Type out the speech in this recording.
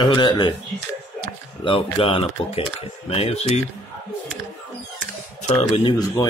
Definitely. Love Ghana Pokeke. Man, you see, terrible news going.